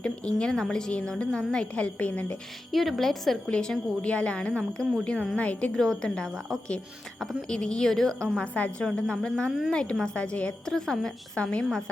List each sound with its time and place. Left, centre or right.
0.0 s a woman's voice: centre
2.7 s a woman's voice: centre
3.5 s a woman's voice: centre
5.7 s a woman's voice: centre
7.4 s a woman's voice: centre
11.4 s a woman's voice: left